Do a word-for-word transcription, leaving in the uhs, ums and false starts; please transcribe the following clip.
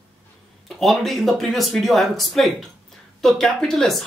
Already in the previous video I have explained. So capital S.